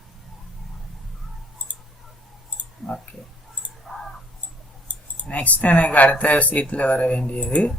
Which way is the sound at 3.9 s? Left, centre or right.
Centre.